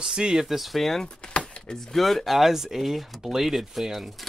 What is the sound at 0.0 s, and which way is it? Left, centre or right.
Speech, centre.